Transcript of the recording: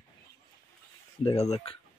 দেখা যাক।